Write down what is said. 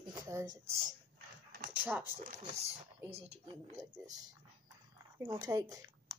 Because it's a chopstick and it's easy to use like this. You're going to take